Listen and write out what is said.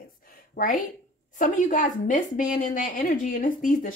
Right? Some of you guys miss being in that energy, and it's these